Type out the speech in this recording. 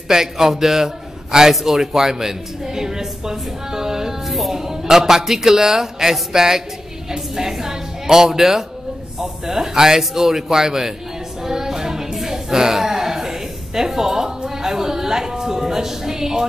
Aspect of the ISO requirement. Be responsible for a particular aspect of the ISO requirement. ISO requirement. Okay. Therefore, I would like to urge all